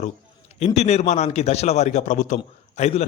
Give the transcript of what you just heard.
ఇంటి నిర్మాణానికి దశల వారీగా ప్రభుత్వం 5